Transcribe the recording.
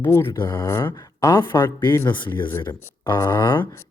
Burada A fark B'yi nasıl yazarım? A.